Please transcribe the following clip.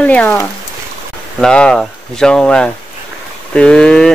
Li os. Los zoo mas, twb.